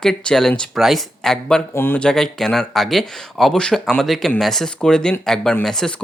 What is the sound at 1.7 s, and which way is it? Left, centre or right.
Speech, left.